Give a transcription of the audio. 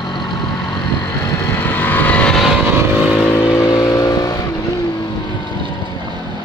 (no speech)